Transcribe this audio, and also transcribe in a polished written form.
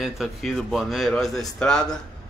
Aqui do boné Heróis da Estrada.